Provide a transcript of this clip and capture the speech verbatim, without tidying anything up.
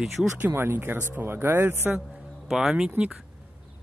Речушке маленькой располагается памятник.